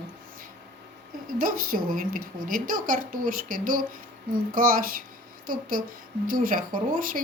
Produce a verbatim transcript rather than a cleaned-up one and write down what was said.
До всього він підходить, до картошки, до каш. Тобто дуже хороший.